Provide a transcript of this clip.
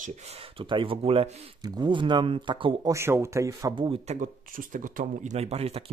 Tutaj w ogóle główną taką osią tej fabuły tego szóstego tomu i najbardziej takim